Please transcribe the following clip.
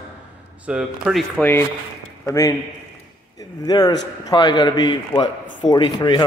So pretty clean. I mean, there is probably going to be, what, 4,300.